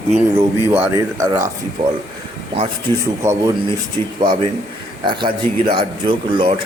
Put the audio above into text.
রবিবারের রাশিফল। 5টি সুখবর নিশ্চিত পাবেন। একাধিক রাজযোগ।